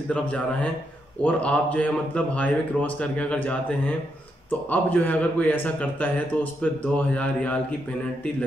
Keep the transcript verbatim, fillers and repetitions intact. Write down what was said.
तरफ जाना है। और आप जो है मतलब हाईवे क्रॉस करके अगर जाते हैं तो अब जो है अगर कोई ऐसा करता है तो उस पर दो हज़ार रियाल की पेनल्टी।